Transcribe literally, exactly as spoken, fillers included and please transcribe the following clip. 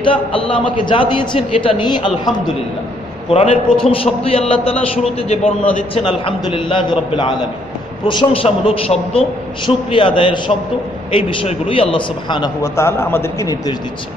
এটা আল্লাহ আমাকে যা দিয়েছেন এটা নিয়ে আলহামদুলিল্লাহ। কোরআনের প্রথম শব্দই আল্লাহ তাআলা শুরুতে যে বর্ণনা দিচ্ছেন আলহামদুলিল্লাহ রাব্বিল আলামিন, প্রশংসামূলক শব্দ, শুকরিয়া আদায়ের শব্দ, এই বিষয়গুলোই আল্লাহ সুবহানাহু ওয়া তাআলা আমাদেরকে নির্দেশ দিচ্ছেন।